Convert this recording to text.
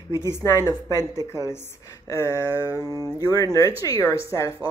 With this Nine of Pentacles, you will nurture yourself.